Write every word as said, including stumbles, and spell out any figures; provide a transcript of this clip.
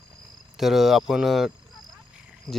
तर आपण जे.